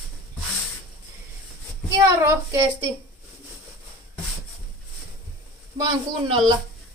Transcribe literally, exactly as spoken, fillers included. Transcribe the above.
Ihan rohkeasti. Vaan kunnolla.